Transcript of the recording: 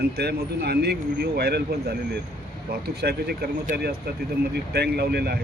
आणि त्यामधून अनेक व्हिडिओ व्हायरल पण झालेले आहेत. वाहतूक शाखेचे कर्मचारी असतात, तिथं मध्ये टँक लावलेला आहे.